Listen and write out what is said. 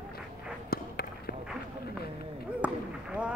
아, 끊겼네.